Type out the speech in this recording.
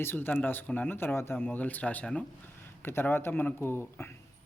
సుల్తాన్ రాసుకున్నాను, తర్వాత మొఘల్స్ రాశాను. ఇక తర్వాత మనకు.